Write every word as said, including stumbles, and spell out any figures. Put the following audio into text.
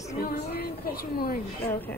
No, I want to put some more in. Oh, okay.